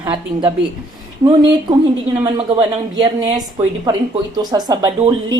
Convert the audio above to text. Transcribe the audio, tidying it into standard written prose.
Hating gabi. Ngunit kung hindi nyo naman magawa ng Biyernes, pwede pa rin po ito sa Sabado,